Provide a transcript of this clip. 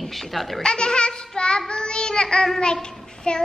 She thought they were And it has strawberry and like.